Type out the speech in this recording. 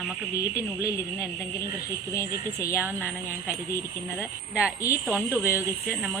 നമുക്ക് വീട്ടിനുള്ളിലിരുന്ന് എന്തെങ്കിലും കൃഷിക്ക് വേണ്ടിയിട്ട് ചെയ്യാമെന്നാണ് ഞാൻ കരുതിയിരിക്കുന്നത്. ഈ തൊണ്ട് ഉപയോഗിച്ച് നമ്മൾ